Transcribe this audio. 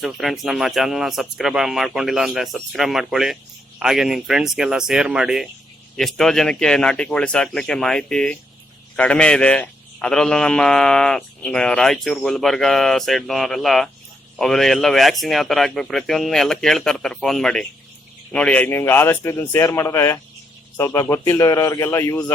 Friends, ನಮ್ಮ ಚಾನಲ್ನ subscribe ಮಾಡ್ಕೊಂಡಿಲ್ಲ ಅಂದರೆ ಸಬ್ಸ್ಕ್ರೈಬ್ ಮಾಡ್ಕೊಳ್ಳಿ. ಹಾಗೆ ನಿಮ್ಮ ಫ್ರೆಂಡ್ಸ್ಗೆಲ್ಲ ಶೇರ್ ಮಾಡಿ. ಎಷ್ಟೋ ಜನಕ್ಕೆ ನಾಟಿ ಕೋಳಿ ಸಾಕ್ಲಿಕ್ಕೆ ಮಾಹಿತಿ ಕಡಿಮೆ ಇದೆ. ಅದರಲ್ಲೂ ನಮ್ಮ ರಾಯಚೂರು, ಗುಲ್ಬರ್ಗ ಸೈಡ್ನವರೆಲ್ಲ ಅವರು ಎಲ್ಲ ವ್ಯಾಕ್ಸಿನ್ ಯಾವ ಥರ ಹಾಕ್ಬೇಕು ಪ್ರತಿಯೊಂದನ್ನು ಎಲ್ಲ ಕೇಳ್ತಾ ಇರ್ತಾರೆ ಫೋನ್ ಮಾಡಿ. ನೋಡಿ, ನಿಮ್ಗೆ ಆದಷ್ಟು ಇದನ್ನ ಶೇರ್ ಮಾಡಿದ್ರೆ ಸ್ವಲ್ಪ ಗೊತ್ತಿಲ್ಲದೆ ಇರೋರಿಗೆಲ್ಲ ಯೂಸ್.